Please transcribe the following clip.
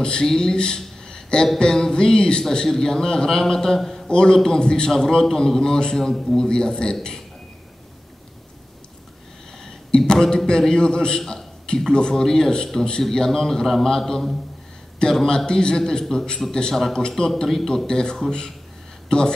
Ύλης επενδύει στα Συριανά γράμματα όλο τον θησαυρό των γνώσεων που διαθέτει. Η πρώτη περίοδος κυκλοφορίας των Συριανών γραμμάτων τερματίζεται στο 43ο τεύχος, το